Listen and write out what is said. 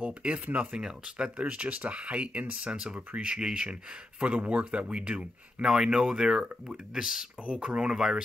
Hope, if nothing else, that there's just a heightened sense of appreciation for the work that we do. Now, I know this whole coronavirus